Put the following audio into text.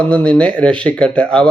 വന്ന് നിന്നെ രക്ഷിക്കട്ടെ.